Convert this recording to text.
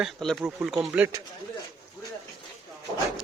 তাহলে পুরো full complete.